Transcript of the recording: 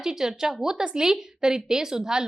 चर्चा होत असली तरी ते सुद्धा.